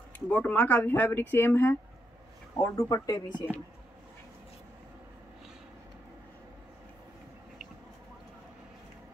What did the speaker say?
बॉटमा का भी fabric same है और दुपट्टे भी सेम है।